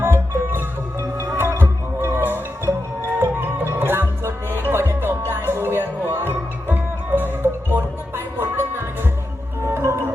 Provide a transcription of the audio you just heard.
โอ้โห ลำชุดนี้กว่าจะจบได้กูเวียนหัว หมุนกันไปหมุนกันมาอยู่นั่นแหละ